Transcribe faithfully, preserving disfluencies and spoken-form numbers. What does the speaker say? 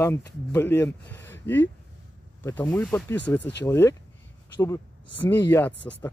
Блин. И потому и подписывается человек, чтобы смеяться с такого.